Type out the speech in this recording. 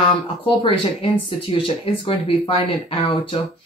A corporation institution is going to be finding out.